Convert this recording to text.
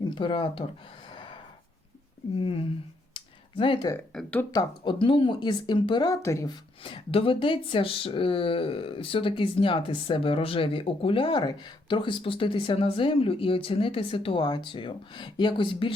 Імператор. Знаєте, тут так, одному із імператорів доведеться ж все-таки зняти з себе рожеві окуляри, трохи спуститися на землю і оцінити ситуацію. І якось більш